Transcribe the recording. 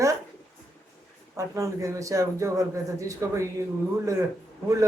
పట్టణానికి ఉద్యోగాల పేరుతో తీసుకోపోయి ఊళ్ళో.